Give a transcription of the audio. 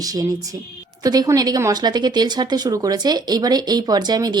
মিশিয়ে নিচ্ছি। তো দেখুন, এদিকে মশলা থেকে তেল ছাড়তে শুরু করেছে। এইবারে এই পর্যায়ে আমি দিয়ে